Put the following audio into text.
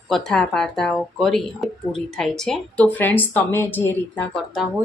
કથા વાર્તાઓ કરી પૂરી થાય છે. તો ફ્રેન્ડ્સ, તમે જે રીતના કરતા હોય.